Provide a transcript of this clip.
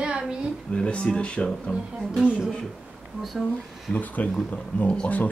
Let's see the shell. Come, I think show. Also. It looks quite good. No, also.